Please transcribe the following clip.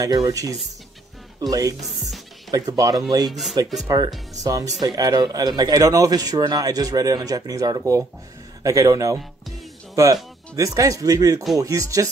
Megarochi's legs, like the bottom legs, like this part. So I'm just like, I don't know if it's true or not. I just read it on a Japanese article. Like, I don't know. But this guy's really, really cool.